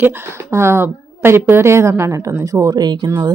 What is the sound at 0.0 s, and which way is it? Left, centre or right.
A woman's voice, right.